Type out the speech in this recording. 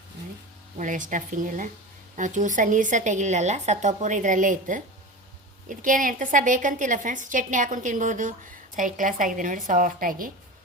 ನೋಡಿ, ಒಳ್ಳೆಯ ಸ್ಟಫಿಂಗ್ ಎಲ್ಲ. ನಾವು ಚೂರು ಸಹ ನೀರು ಸಹ ತೆಗಿಲ್ಲಲ್ಲ, ಸತ್ವ ಪೂರ ಇದರಲ್ಲೇ ಇತ್ತು. ಇದಕ್ಕೇನು ಎಂತ ಸಹ ಬೇಕಂತಿಲ್ಲ ಫ್ರೆಂಡ್ಸ್, ಚಟ್ನಿ ಹಾಕೊಂಡು ತಿನ್ಬೋದು. ಹೈ ಕ್ಲಾಸ್ ಆಗಿದೆ ನೋಡಿ, ಸಾಫ್ಟಾಗಿ.